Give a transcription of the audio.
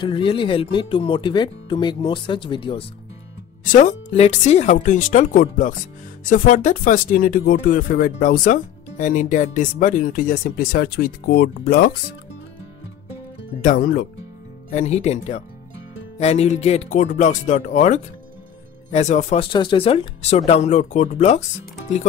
It will really help me to motivate to make more such videos. So let's see how to install CodeBlocks. So for that, first you need to go to your favorite browser, and in the address bar you need to just simply search with CodeBlocks download and hit enter, and you will get codeblocks.org as our first search result. So download CodeBlocks, click